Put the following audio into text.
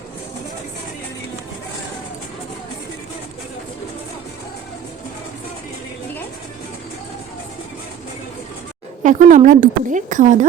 এখন আমরা দুপুরের খাওয়া দাওয়া।